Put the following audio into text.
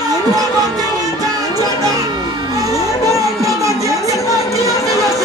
Poverty we torture that.